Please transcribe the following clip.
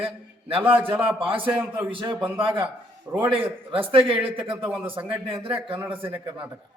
ನೆಲ, ಜಲ, ಭಾಷೆ ಅಂತ ವಿಷಯ ಬಂದಾಗ ರಸ್ತೆಗೆ ಇಳಿತಕ್ಕಂಥ ಒಂದು ಸಂಘಟನೆ ಅಂದರೆ ಕನ್ನಡ ಸೇನೆ ಕರ್ನಾಟಕ.